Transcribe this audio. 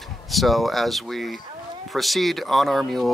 So as we proceed on our mule